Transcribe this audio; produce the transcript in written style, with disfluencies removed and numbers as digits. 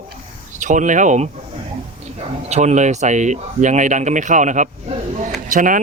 ชนเลยครับผม ชนเลยใส่ยังไงดันก็ไม่เข้านะครับ ฉะนั้น